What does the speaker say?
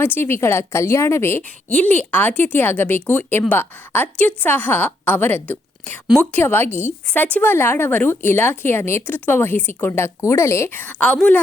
ಶ್ರಮಜೀವಿಗಳ ಕಲ್ಯಾಣವೇ ಇಲ್ಲಿ ಆದ್ಯತೆಯಾಗಬೇಕು ಎಂಬ ಅತ್ಯುತ್ಸಾಹ ಅವರದ್ದು. ಮುಖ್ಯವಾಗಿ ಸಚಿವ ಲಾಡ್ ಅವರು ಇಲಾಖೆಯ ನೇತೃತ್ವ ವಹಿಸಿಕೊಂಡ ಕೂಡಲೇ ಅಮೂಲಾಗ್ರ.